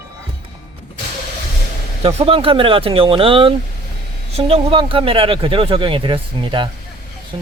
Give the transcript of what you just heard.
자, 후방 카메라 같은 경우는 순정 후방 카메라를 그대로 적용해 드렸습니다.